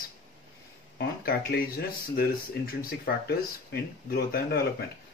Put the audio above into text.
On cartilaginous, there is intrinsic factors in growth and development.